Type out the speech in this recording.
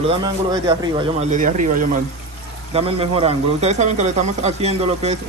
Dame ángulo desde arriba, Yomar, desde arriba, Yomar. Dame el mejor ángulo. Ustedes saben que le estamos haciendo lo que es